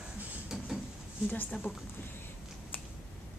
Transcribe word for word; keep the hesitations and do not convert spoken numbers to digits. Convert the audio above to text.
Just a book.